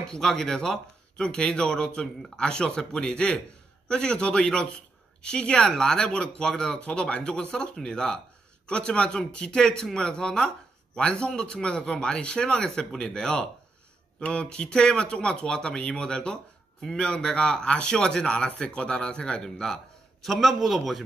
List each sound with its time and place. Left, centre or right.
0.1 s a man's voice: centre
20.2 s a man's voice: centre